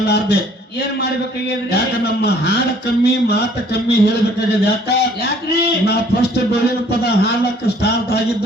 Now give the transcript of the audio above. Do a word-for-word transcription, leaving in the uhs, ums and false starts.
ಏನ್ ಮಾಡ್ಬೇಕಾಗ್ಯದ್ರಿ? ಯಾಕ ನಮ್ಮ ಹಾಡ ಕಮ್ಮಿ, ಮಾತ ಕಮ್ಮಿ ಹೇಳ್ಬೇಕಾಗ್ಯದ. ಯಾಕ? ಯಾಕ್ರಿ? ನಾ ಫಸ್ಟ್ ಡೊಳ್ಳಿನ ಪದ ಹಾಡ್ಲಕ್ಕ ಸ್ಟಾರ್ಟ್ ಆಗಿದ್ದು.